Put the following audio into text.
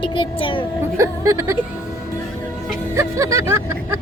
ఇంటికి వచ్చాము.